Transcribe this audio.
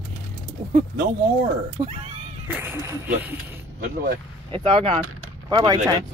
No more. Look, put it away. It's all gone. Bye-bye time.